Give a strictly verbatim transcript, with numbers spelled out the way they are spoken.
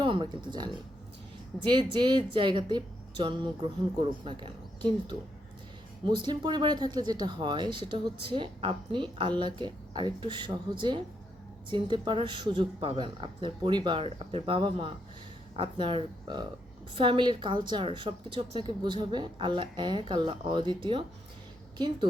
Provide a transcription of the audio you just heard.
আমরা কিন্তু জানি, যে যে জায়গাতে জন্মগ্রহণ করুক না কেন, কিন্তু মুসলিম পরিবারে থাকলে যেটা হয় সেটা হচ্ছে আপনি আল্লাহকে আরেকটু সহজে চিনতে পারার সুযোগ পাবেন। আপনার পরিবার, আপনার বাবা মা, আপনার ফ্যামিলির কালচার সব কিছু আপনাকে বোঝাবে আল্লাহ এক, আল্লাহ অদ্বিতীয়। কিন্তু।